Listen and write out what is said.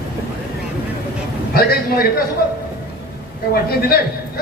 आहे काही तुम्हाला घेतलं सोबत? काय वाटलं दिलंय?